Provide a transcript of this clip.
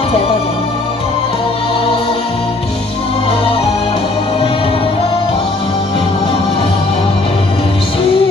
謝多謝。